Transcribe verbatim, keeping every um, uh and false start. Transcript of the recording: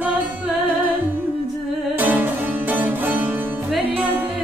Hat bende. Feryat.